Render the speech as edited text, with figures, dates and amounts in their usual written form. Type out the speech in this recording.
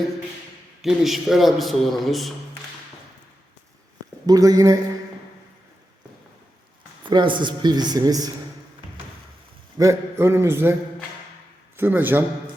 Geniş, ferah bir salonumuz. Burada yine Fransız PVC'miz ve önümüzde füme cam.